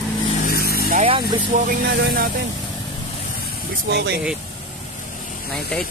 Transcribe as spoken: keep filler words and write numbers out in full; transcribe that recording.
Kaya, brisk walking na gawin natin. Brisk walking. ninety-eight. ninety-eight.